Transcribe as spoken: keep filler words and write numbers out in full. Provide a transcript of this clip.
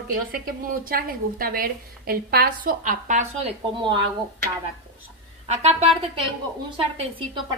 Porque yo sé que muchas les gusta ver el paso a paso de cómo hago cada cosa. Acá aparte tengo un sartencito para